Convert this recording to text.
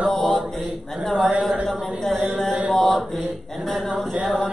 போற்றி, மென்ன வயல்களும் நின்ற போற்றி, என்னென்னும் சேவகம்.